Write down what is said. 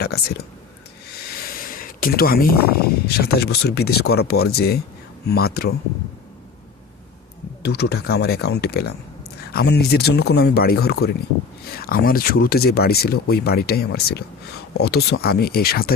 টাকা ছিল। কিন্তু আমি 27 বছর বিদেশ করার পর যে মাত্র 2টো টাকা আমার অ্যাকাউন্টে পেলাম। আমার নিজের জন্য কোনো আমি বাড়িঘর করিনি। আমার শুরুতে যে বাড়ি ছিল ওই বাড়িটাই আমার ছিল। অথচ আমি এই 27